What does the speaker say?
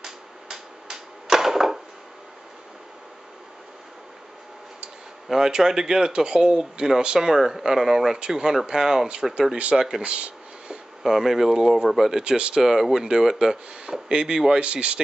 Now I tried to get it to hold, you know, somewhere, I don't know, around 200 pounds for 30 seconds, maybe a little over, but it just wouldn't do it. The ABYC